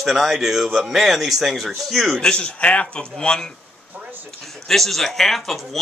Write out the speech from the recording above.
Than I do, but man, these things are huge. This is half of one. This is a half of one.